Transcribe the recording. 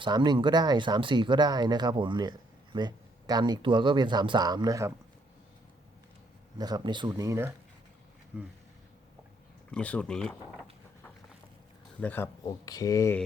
31ก็ได้34ก็ได้นะครับผมเนี่ยเห็นไหมการอีกตัวก็เป็น33นะครับ ในสูตรนี้นะ ในสูตรนี้ นะครับโอเค